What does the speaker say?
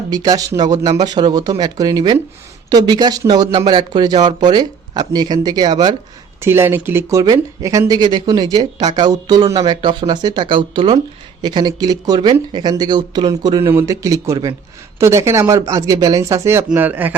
বিকাশ নগদ নাম্বার সর্বপ্রথম অ্যাড করে নেবেন। তো বিকাশ নগদ নাম্বার অ্যাড করে যাওয়ার পরে আপনি এখান থেকে আবার থ্রি লাইনে ক্লিক করবেন। এখান থেকে দেখুন এই যে টাকা উত্তোলন নামে একটা অপশন আছে, টাকা উত্তোলন, এখানে ক্লিক করবেন। এখান থেকে উত্তোলন করুনের মধ্যে ক্লিক করবেন। তো দেখেন আমার আজকে ব্যালেন্স আছে আপনার।